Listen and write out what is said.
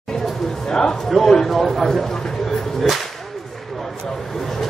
Yeah? No, you know, I.